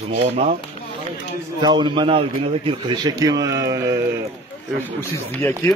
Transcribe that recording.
Ɣur-neɣ. Tɛawnem-aneɣ deg unadi-agi, leqdic-agi, usizdeg-agi.